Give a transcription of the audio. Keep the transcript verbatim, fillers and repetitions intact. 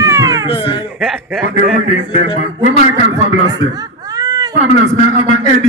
People, but they redeem them, man. We Michael Fabulous there. Fabulous, man, have an Eddie.